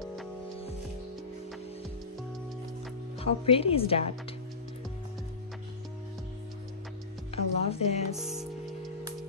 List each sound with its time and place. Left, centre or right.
0.0 s music: centre
3.2 s speech: centre
7.2 s music: centre
8.2 s music: centre